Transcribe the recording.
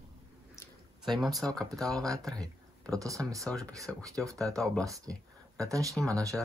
Zajímám se o kapitálové trhy, proto jsem myslel, že bych se uchytil v této oblasti. Retenční manažer.